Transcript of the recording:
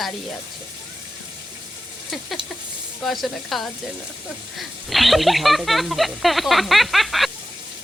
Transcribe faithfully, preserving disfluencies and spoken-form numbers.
দাঁড়িয়ে আছে কষাটা খাওয়ার জন্য। আজকে ঝালটা কেমন হবে? কম হবে।